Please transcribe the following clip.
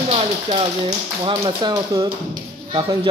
Qalib gəldi. Muhammed, sən otur. Baxın.